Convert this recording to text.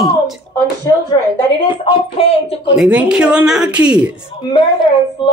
On children, that it is okay to They've been killing our kids. Murder and